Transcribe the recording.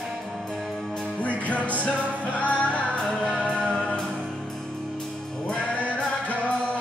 We come so far. Where did I go?